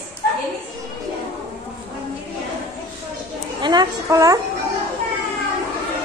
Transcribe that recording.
Enak sekolah?